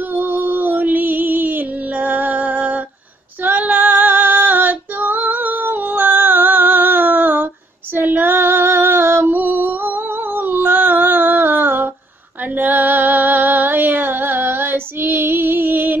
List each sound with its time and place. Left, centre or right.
0.1 s music: right
3.4 s female singing: right